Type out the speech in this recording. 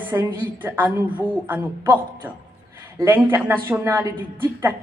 S'invite à nouveau à nos portes. L'internationale des dictateurs.